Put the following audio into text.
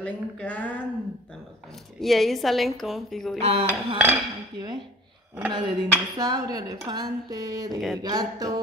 Le encantan los pancakes. Y ahí salen con figuritas. Ajá, aquí ve. Una de dinosaurio, elefante, de gato.